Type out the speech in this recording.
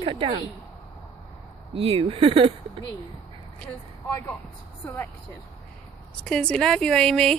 Cut down. You. Me. Because I got selected. It's because we love you, Amy.